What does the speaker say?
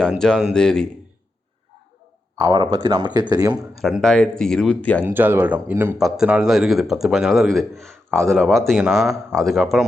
5ஆம் தேதி அவரை பற்றி நமக்கே தெரியும். 2025வது வருடம் இன்னும் 10 நாள் தான் இருக்குது, 10-15 நாள் தான் இருக்குது. அதில் பார்த்தீங்கன்னா அதுக்கப்புறம்.